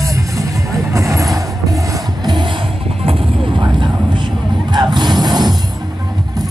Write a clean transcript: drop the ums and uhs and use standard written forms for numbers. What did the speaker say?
My power shall be absolute.